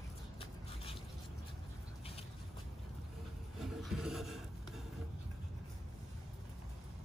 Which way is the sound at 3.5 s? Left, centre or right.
Centre.